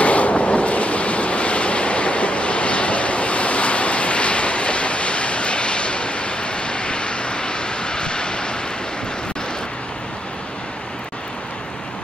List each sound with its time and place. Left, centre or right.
0.0 s waves: left